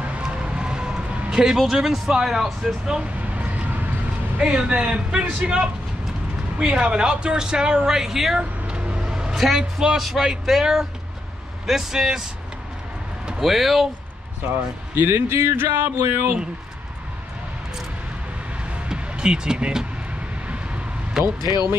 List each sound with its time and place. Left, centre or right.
0.2 s a sound: right
1.6 s speech: centre
3.3 s vehicle: right
4.4 s speech: right
6.7 s speech: right; by 8.4 s centre
8.4 s vehicle: right
9.3 s speech: centre
13.4 s speech: centre
15.0 s a sound: right
18.9 s vehicle: right
21.2 s speech: centre